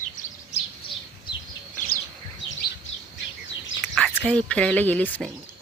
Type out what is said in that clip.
आज काही फिरायला गेलीच नाही मी.